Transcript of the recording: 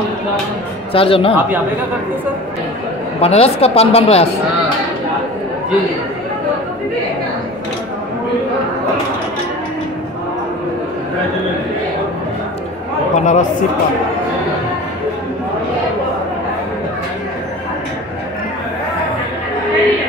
चार जन ना? आप यहाँ पे क्या करते हो सर? बनारस का पान बन रहा है। जी। बनारसी पान।